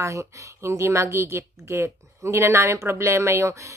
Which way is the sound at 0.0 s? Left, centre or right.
Right.